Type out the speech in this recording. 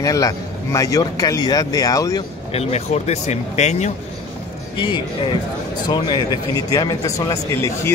La mayor calidad de audio, el mejor desempeño y definitivamente son las elegidas.